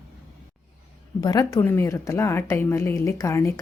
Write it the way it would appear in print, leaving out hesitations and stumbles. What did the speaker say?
ಭರತ್ ಹುಣ್ಣಿಮೆ ಇರುತ್ತಲ್ಲ, ಆ ಟೈಮಲ್ಲಿ ಇಲ್ಲಿ ಕಾರ್ಣಿಕ.